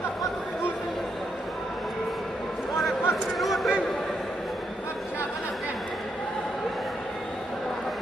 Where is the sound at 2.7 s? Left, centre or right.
Centre.